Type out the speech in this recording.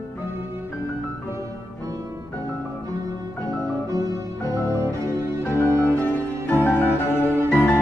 (no speech)